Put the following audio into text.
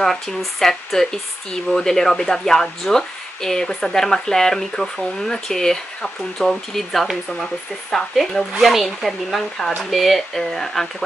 In un set estivo delle robe da viaggio, e questa Dermaclair Microfoam che appunto ho utilizzato insomma quest'estate. Ovviamente è l'immancabile anche